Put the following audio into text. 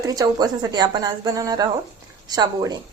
रात्रीच्या उपवासासाठी आपण आज बनवणार आहोत शाबू वडे.